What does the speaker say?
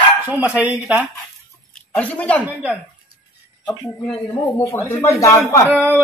Gusto mo masahihin kita? Alisin mo dyan. Yan dyan. Ang puki ng ina mo, huwag mo pagtripan, gago ka. Para.